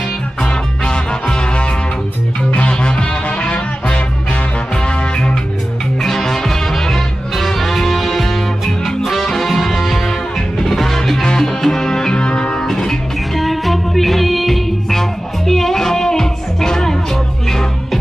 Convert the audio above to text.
It's time for peace. Yeah, it's time for peace.